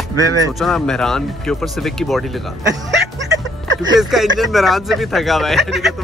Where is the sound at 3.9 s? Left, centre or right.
Centre.